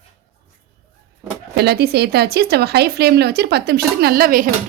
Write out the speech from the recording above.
எல்லாத்தையும் சேர்த்தாச்சு. Stove high ஃப்ளேமில் வச்சு 10 நிமிஷத்துக்கு நல்லா வேக விட்டு.